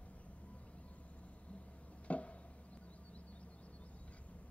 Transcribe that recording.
(no speech)